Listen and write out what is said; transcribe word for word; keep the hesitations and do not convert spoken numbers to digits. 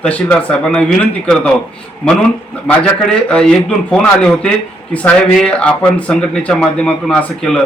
तहसीलदार साहेबांना विनंती करत आहोत. म्हणून माझ्याकडे अ, एक दोन फोन आले होते की साहेब, हे आपण संघटनेच्या माध्यमातून असं केलं.